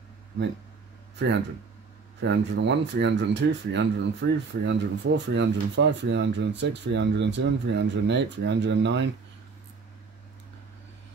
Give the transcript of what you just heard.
I mean, 300. 301, 302, 303, 304, 305, 306, 307, 308, 309.